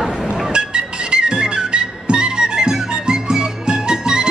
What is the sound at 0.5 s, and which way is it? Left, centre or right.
Music, right.